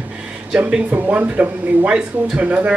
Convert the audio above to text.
Jumping from one predominantly white school to another.